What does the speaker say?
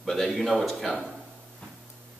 But that you know it's coming.